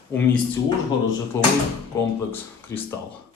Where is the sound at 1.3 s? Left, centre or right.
Centre.